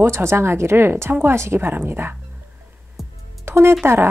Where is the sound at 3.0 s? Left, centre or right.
Centre.